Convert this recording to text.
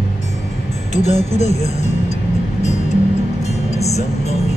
Туда, куда я, за мной.